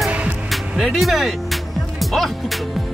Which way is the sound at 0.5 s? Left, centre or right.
Centre.